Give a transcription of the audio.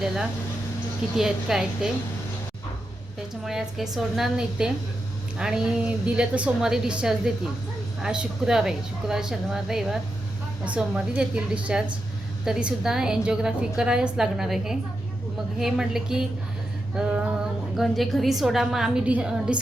आपल्याला किती आहेत, काय आहेत ते. त्याच्यामुळे आज काही सोडणार नाही ते आणि दिले तर सोमवारी डिस्चार्ज देतील. आज शुक्रवार आहे, शुक्रवार, शनिवार, रविवार, सोमवारी देतील डिस्चार्ज. तरीसुद्धा एन्जिओग्राफी करायच लागणार आहे. मग हे म्हटलं की म्हणजे घरी सोडा, मग आम्ही.